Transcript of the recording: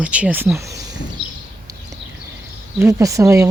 Чесно. Виписала я.